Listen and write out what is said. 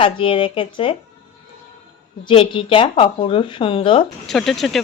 সাজিয়ে রেখেছে। জেটিটা অপরূপ সুন্দর। ছোট ছোট।